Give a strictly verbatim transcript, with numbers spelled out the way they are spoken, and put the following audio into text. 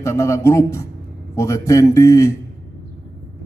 Another group for the ten day.